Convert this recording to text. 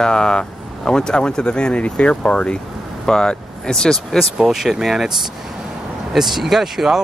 I went to the Vanity Fair party, but it's bullshit, man. It's you got to shoot all the